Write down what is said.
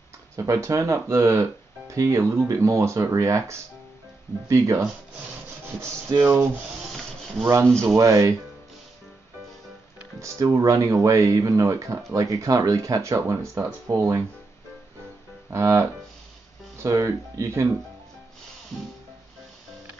So if I turn up the P a little bit more so it reacts bigger, it still runs away. It's still running away even though it can't, like it can't really catch up when it starts falling. So you can.